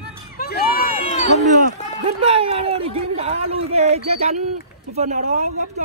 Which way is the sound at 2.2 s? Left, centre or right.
Right.